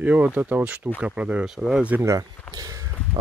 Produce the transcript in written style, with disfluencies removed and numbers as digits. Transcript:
И вот эта вот штука продается, да, земля.